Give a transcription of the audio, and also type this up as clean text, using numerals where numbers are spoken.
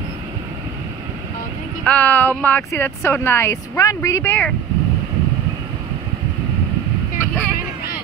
Oh, thank you. Oh, Moxie, that's so nice. Run, Reedy Bear. Here, he's trying to run.